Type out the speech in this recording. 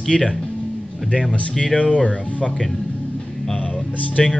A damn mosquito or a fucking stinger.